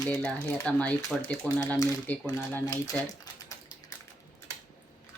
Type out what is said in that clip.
आहे. आता माहीत पडते कोणाला मिळते, कोणाला नाही तर.